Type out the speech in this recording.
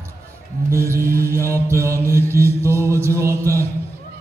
मेरी यहाँ पे आने की दो वजूहात हैं।